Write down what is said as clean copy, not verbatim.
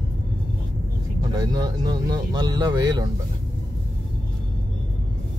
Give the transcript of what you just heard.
ഉണ്ടോ? ഇന്ന് നല്ല വെയിലുണ്ട്.